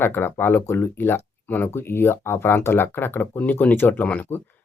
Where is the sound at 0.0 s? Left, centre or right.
Left.